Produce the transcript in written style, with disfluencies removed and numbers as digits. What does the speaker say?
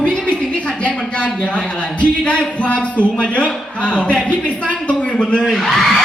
พี่ก็มีสิ่งที่ขัดแย้งเหมือนกัน ยังไงอะไร พี่ได้ความสูงมาเยอะ ครับผม แต่พี่ไปสั้นตรงอื่นหมดเลย